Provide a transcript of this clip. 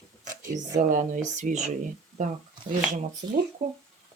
Із зеленої, свіжої. Так, ріжемо цибульку.